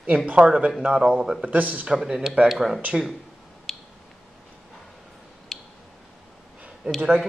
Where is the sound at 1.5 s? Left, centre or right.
Right.